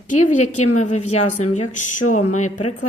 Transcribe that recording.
Які ми вив'язуємо, якщо ми прикладаємо.